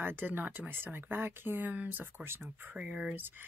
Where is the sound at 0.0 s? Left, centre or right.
Right.